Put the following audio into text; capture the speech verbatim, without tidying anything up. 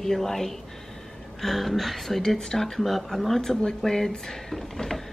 Pedialyte. Um, so I did stock him up on lots of liquids.